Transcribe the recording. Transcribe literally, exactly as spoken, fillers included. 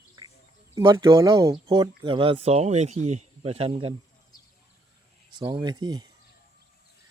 บอสโจเราโพสต์แบบว่าสองเวทีประชันกัน สองเวที